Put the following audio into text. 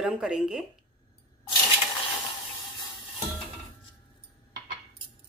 गरम करेंगे।